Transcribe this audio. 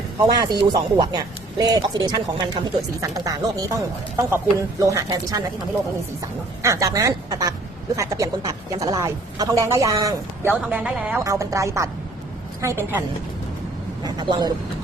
เพราะว่า Cu 2บวกเนี่ยเลขออกซิเดชันของมันทำให้เกิดสีสันต่างๆ โลกนี้ต้องขอบคุณโลหะ transition นะที่ทำให้โลกนี้มีสีสันอ่ะจากนั้นอ่ะตัดหรือค่ะจะเปลี่ยนคนตัดเตรียมสารละลาย เอาทองแดงได้ยัง เดี๋ยวทองแดงได้แล้ว เอากรรไกรตัด ให้เป็นแผ่น อ่ะตวงเลยลูก